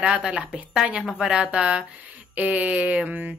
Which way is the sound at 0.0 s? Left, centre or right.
Right.